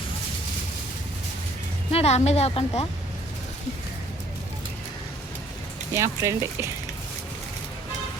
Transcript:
என்னடா அமைதியாக உட்காந்துட்ட? என் ஃப்ரெண்டு.